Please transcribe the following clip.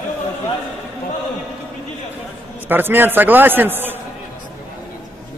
Спортсмен согласен?